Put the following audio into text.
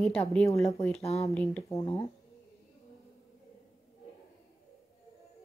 அப்படியே உள்ளே போயிடலாம் அப்படின்ட்டு போனோம்.